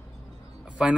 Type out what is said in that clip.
Final.